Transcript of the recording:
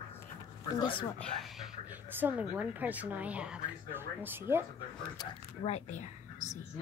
And guess what? It's only one present I have. You'll see it? Right there. See?